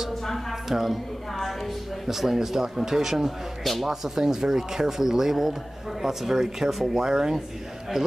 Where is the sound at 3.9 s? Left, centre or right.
Centre.